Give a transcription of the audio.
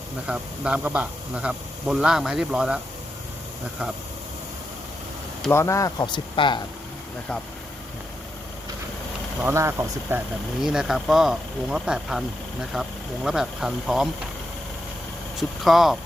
นะครับดามกระบะนะครับ บนล่างมาให้เรียบร้อยแล้ว นะครับ ล้อหน้าขอบ 18 นะครับ ล้อหน้าขอบ 18 แบบนี้นะครับ ก็วงละ 8,000 นะครับ วงละ 8,000 พร้อม ชุดครอบ